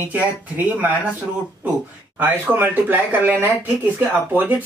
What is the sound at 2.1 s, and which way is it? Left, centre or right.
Speech, right.